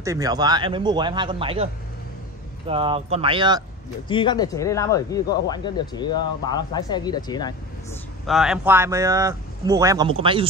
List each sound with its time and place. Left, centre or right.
0.0 s speech: centre
4.1 s speech: centre
8.3 s speech: centre